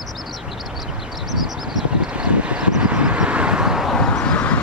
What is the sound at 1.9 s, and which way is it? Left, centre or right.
Vehicle, right.